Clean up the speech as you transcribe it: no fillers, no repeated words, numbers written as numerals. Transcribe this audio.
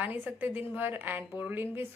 नहीं सकते दिन भर, एंड बोरोलिन भी।